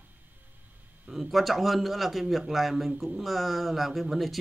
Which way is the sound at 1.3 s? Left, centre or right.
Centre.